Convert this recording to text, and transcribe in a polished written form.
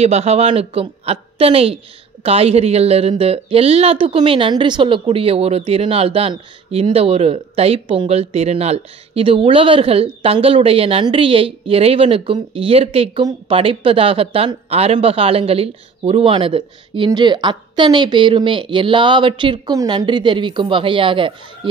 பகவானுக்கும் அத்தனை காய்கறிகள்லேருந்து எல்லாத்துக்குமே நன்றி சொல்லக்கூடிய ஒரு திருநாள் தான் இந்த ஒரு தைப்பொங்கல் திருநாள். இது உழவர்கள் தங்களுடைய நன்றியை இறைவனுக்கும் இயற்கைக்கும் படைப்பதாகத்தான் ஆரம்ப காலங்களில் உருவானது. இன்று அத்தனை பேருமே எல்லாவற்றிற்கும் நன்றி தெரிவிக்கும் வகையாக.